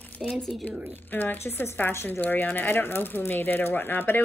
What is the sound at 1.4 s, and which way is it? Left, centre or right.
Speech, left.